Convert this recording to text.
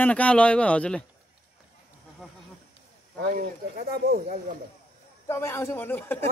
कहाँ लगेको हजुरले? तपाईँ आउँछु भन्नु।